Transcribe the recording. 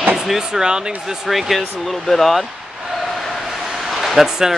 These new surroundings, this rink is a little bit odd. That center